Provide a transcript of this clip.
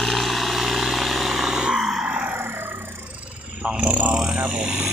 ต้องเบาๆนะครับผม